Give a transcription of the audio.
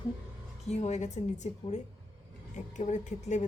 কি হয়ে গেছে নিচে পড়ে, একেবারে থেতলে।